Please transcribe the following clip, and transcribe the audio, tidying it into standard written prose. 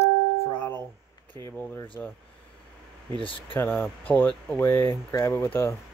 throttle cable. You just kind of pull it away, grab it with a